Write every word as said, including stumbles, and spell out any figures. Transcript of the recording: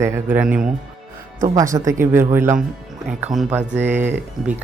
দেখা করে নিমু। তো বাসা থেকে বের হইলাম, এখন বাজে বিকাল।